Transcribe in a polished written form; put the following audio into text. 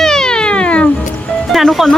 นะทุกคน